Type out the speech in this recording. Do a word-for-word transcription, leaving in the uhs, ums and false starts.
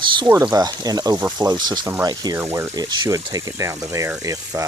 Sort of a, an overflow system right here where it should take it down to there if uh,